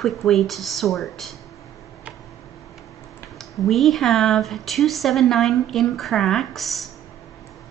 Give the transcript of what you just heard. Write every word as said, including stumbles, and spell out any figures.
Quick way to sort. We have two seven nine in cracks.